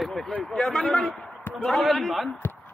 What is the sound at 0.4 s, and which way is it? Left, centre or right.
Speech, centre.